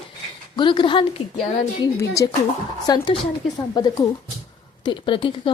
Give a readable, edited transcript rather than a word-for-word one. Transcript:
గురుగ్రహానికి జ్ఞానానికి, విద్యకు, సంతోషానికి, సంపదకు ప్రతీకగా.